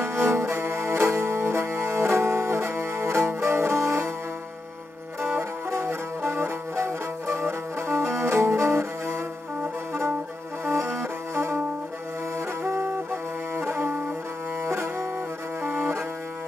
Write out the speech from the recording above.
(no speech)